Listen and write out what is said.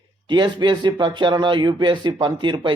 TSPSC ప్రక్షాళన, UPSC పనితీరుపై.